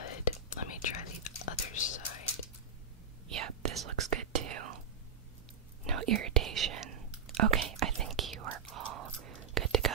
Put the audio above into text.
Let me try the other side. Yep, this looks good too. No irritation. Okay, I think you are all good to go.